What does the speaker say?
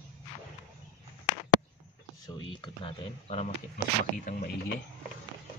So iikot natin para mas makitang maigi.